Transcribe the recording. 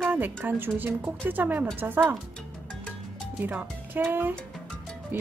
4칸 중심 꼭지점에 맞춰서 이렇게.